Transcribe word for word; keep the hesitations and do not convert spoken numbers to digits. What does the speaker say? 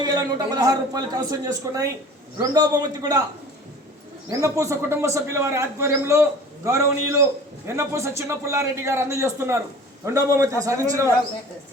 వేల నూట పదహారు రూపాయలు కైవసం చేసుకున్నాయి. రెండో బహుమతి కూడా వెన్నపూస కుటుంబ సభ్యుల వారి ఆధ్వర్యంలో గౌరవనీయులు వెన్నపూస చిన్న పుల్లారెడ్డి గారు అందజేస్తున్నారు. రెండో బహుమతి సాధించిన వారు.